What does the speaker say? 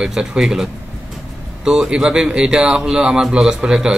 Website হয়ে গেল। তো এভাবে এটা হলো আমার ব্লগস্পটের একটা।